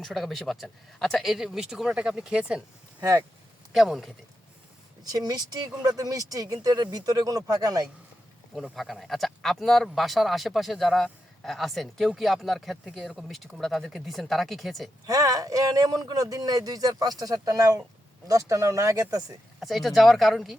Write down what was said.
300 টাকা বেশি পাচ্ছেন। আচ্ছা, এই যে মিষ্টি কুমড়াটাকে আপনি খেয়েছেন? হ্যাঁ। কেমন খেতে? সে মিষ্টি কুমড়া তো মিষ্টি, কিন্তু এটার ভিতরে কোনো ফাঁকা নাই। কোনো ফাঁকা নাই। আচ্ছা, আপনার বাসার আশেপাশে যারা আছেন, কেউ কি আপনার ক্ষেত থেকে এরকম মিষ্টি কুমড়া তাদেরকে দিচ্ছেন, তারা কি খেয়েছে? হ্যাঁ, এখানে এমন কোনো দিন নাই 2 4 5টা 7টা নাও 10টা নাও না গেতাছে। আচ্ছা, এটা যাওয়ার কারণ কি?